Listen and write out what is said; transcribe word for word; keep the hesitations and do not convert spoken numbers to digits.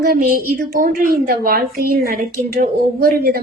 தங்கமே, இது போன்று இந்த வாழ்க்கையில் நடக்கின்ற ஒவ்வொரு விதமான.